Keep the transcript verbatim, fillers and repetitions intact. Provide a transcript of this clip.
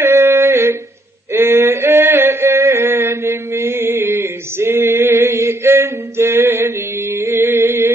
E E N M C N.